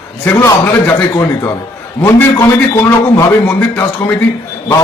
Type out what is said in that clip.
সেগুলো আপনাদের যাচাই করে নিতে হবে। মন্দির কমিটি কোন রকম ভাবে, মন্দির ট্রাস্ট কমিটি বা